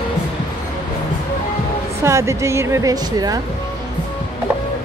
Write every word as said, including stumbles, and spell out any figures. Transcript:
Sadece yirmi beş lira.